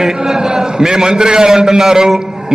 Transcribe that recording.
మీ మంత్రి గారు అంటున్నారు.